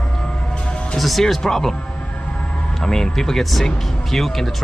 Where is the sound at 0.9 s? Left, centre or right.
Centre.